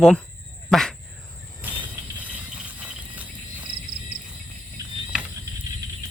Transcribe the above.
ผม ไป